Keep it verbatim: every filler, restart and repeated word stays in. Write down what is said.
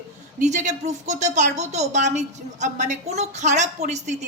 নিজেকে প্রুফ করতে পারবো তো, বা আমি মানে কোনো খারাপ পরিস্থিতি।